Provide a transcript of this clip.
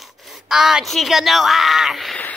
Ah, Chica, no! Ah!